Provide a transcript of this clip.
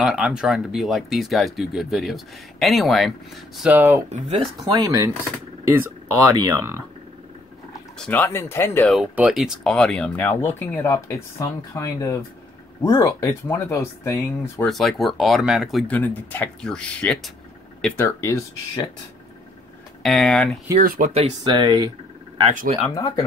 I'm trying to be like, these guys do good videos. Anyway, so this claimant is Audiam. It's not Nintendo, but it's Audiam. Now, looking it up, it's some kind of... It's one of those things where it's like we're automatically going to detect your shit, if there is shit. And here's what they say. Actually, I'm not going to